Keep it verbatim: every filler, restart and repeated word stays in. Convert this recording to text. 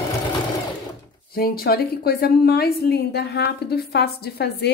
Gente, olha que coisa mais linda, rápido e fácil de fazer.